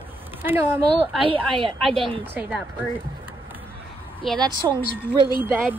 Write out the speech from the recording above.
I know I'm old. I didn't say that part. Yeah, that song's really bad.